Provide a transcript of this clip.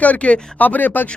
करके अपने पक्ष।